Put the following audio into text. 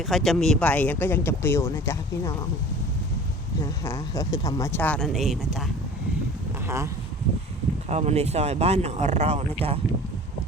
เขาจะมีใบยังก็ยังจะปลิวนะจ๊ะพี่น้อง นะคะ ก็คือธรรมชาตินั่นเองนะจ๊ะ นะคะ เข้ามาในซอยบ้านของเรานะจ๊ะ